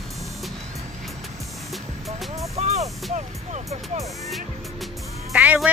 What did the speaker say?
Kae.